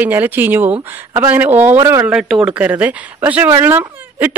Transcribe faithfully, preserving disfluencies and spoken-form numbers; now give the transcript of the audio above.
കഴിഞ്ഞാൽ ചീഞ്ഞു പോകും. അപ്പോൾ അങ്ങനെ ഓവർ വെള്ളം ഇട്ട് കൊടുക്കരുത്. പക്ഷെ വെള്ളം ഇട്ട്